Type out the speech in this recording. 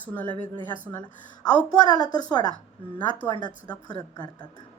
सुनाला वेगळं, ह्या सुनाला. अहो पोराला तर सोडा, नातवंडात सुद्धा फरक करतात.